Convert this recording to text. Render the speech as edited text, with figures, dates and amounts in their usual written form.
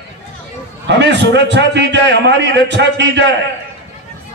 हमें सुरक्षा दी जाए, हमारी रक्षा की जाए।